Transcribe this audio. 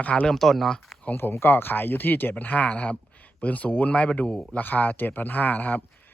ราคาเริ่มต้นเนาะของผมก็ขายอยู่ที่7,500นะครับ ปืนศูนย์ไม้ประดู่ราคา7,500นะครับ